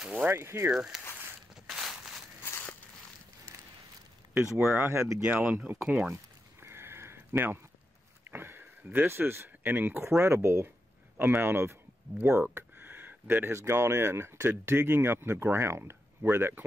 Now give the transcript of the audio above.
Right here is where I had the gallon of corn. Now, this is an incredible amount of work that has gone in to digging up the ground where that